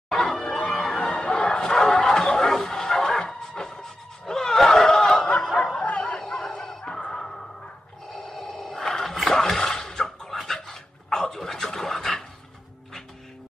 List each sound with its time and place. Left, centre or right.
0.1 s music: centre
0.7 s bow-wow: centre
5.1 s snicker: left
5.4 s snicker: centre
5.9 s bow-wow: left
6.1 s dog: centre
7.0 s music: left
8.1 s a sound: centre
10.3 s dog: centre